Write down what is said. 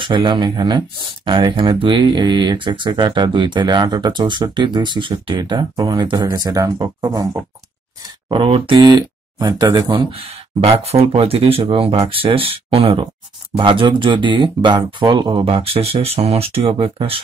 বসাইলাম এখানে, আর এখানে 2, এই এক্স এক্স এ কাটা 2, তাহলে 8 8 64, 2 66, এটা প্রমাণিত হয়ে গেছে ডান পক্ষ বাম পক্ষ। পরবর্তী এটা দেখুন, ভাগফল 35 এবং ভাগশেষ 15। ভাজক যদি ভাগফল ও ভাগশেষের সমষ্টি অপেক্ষা